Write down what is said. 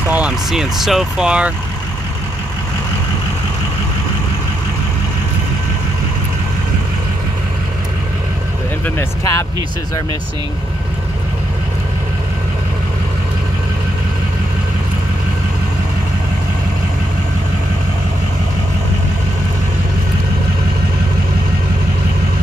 That's all I'm seeing so far. The infamous tab pieces are missing.